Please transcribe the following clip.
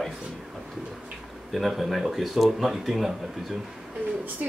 Only, up to 29.9. Okay, so not eating lah, I presume. Still.